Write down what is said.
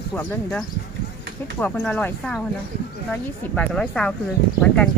ปวกเด้อนี่เด้อ เห็ดปวกเพิ่นว่า120เพิ่นว่า120 บาทกับ120คือเหมือนกัน